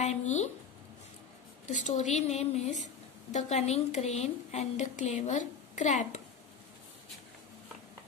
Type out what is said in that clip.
By me. The story name is The Cunning Crane and the Clever Crab.